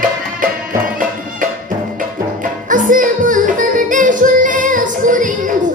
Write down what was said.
असे मुल्तन टे शुल्ले अस्कुरिंग।